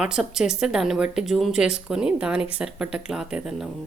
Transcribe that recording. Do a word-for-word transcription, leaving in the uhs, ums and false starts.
WhatsApp చేస్తే దాన్ని బట్టి జూమ్ చేసుకొని దానికి సరిపడ్డ క్లాత్ ఏదన్నా.